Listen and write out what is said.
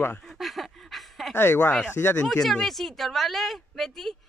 Da igual, Bueno, si ya te muchos entiende. Besitos, ¿vale, Betty?